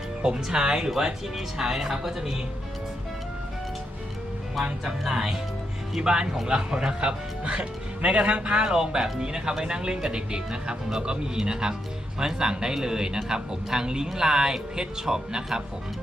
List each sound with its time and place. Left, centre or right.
0.2 s speech: right; by 2.4 s centre
4.8 s speech: centre
6.0 s speech: right
7.6 s speech: right
8.4 s speech: right